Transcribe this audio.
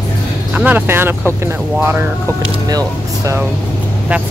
I'm not a fan of coconut water or coconut milk, so that's